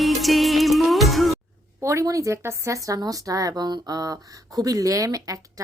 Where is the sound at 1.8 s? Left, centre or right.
Right.